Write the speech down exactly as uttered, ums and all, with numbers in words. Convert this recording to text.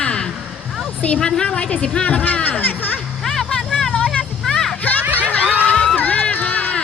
สี่พันห้าร้อยเจ็ดสิบห้าแล้วค่ะ ห้าพันห้าร้อยห้าสิบห้า ห้าพันห้าร้อยห้าสิบห้าค่ะ